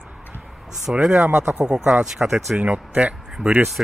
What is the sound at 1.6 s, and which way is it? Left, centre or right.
Speech, centre.